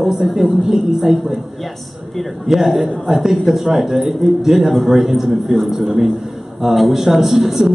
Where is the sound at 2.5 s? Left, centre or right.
Centre.